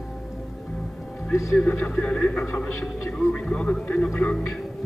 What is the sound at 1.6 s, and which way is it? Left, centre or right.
A man's voice, centre.